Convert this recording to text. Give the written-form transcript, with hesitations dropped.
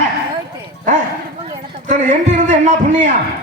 சரி, எம்பி இருந்து என்ன புண்ணியம்?